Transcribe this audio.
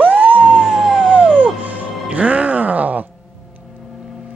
Yeah!